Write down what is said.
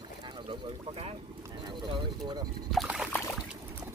Ăn là đụng rồi có cá. Ăn nào cũng đụng. Cua đâu.